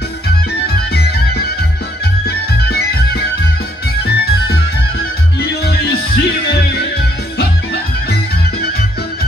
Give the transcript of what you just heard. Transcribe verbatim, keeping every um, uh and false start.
Joj, sine! Ha, ha.